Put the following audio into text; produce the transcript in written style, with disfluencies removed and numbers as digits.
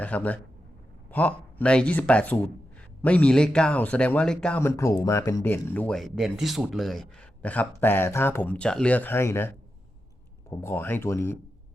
นะครับนะ เพราะใน 28 สูตรไม่มีเลข 9 แสดงว่าเลข 9 มันโผล่มาเป็นเด่นด้วย เด่นที่สุดเลยนะครับ แต่ถ้าผมจะเลือกให้นะ ผมขอให้ตัวนี้